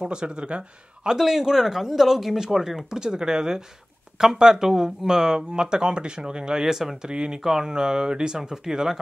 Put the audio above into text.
Photos எடுத்திருக்கேன். அதுலேயும் கூட எனக்கு அந்த அளவுக்கு இமேஜ் குவாலிட்டி எனக்கு பிடிச்சது கிடையாது கம்பேர் டு மற்ற காம்படிஷன், ஓகேங்களா? A7 III, Nikon D750 இதெல்லாம்.